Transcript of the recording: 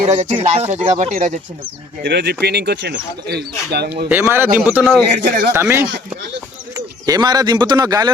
ఈ రోజు వచ్చింది లాస్ట్ రోజు కాబట్టి ఈ రోజు వచ్చిండు. ఈరోజు పీనింగ్కి వచ్చిండు. ఏమారా దింపుతున్నావు తమ్మి? ఏమారా దింపుతున్నావు? గాలి.